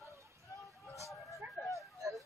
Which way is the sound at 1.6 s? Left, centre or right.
Right.